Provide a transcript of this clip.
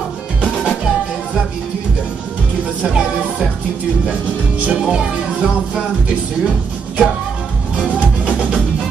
Malgré mes habitudes qui me servaient de certitude, je compris enfin, t'es sûr, que.